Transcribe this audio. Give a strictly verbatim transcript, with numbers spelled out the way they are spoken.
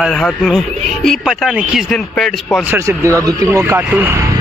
हाथ में ये पता नहीं किस दिन पेड स्पॉन्सरशिप देगा, दो तीन वो कार्टून।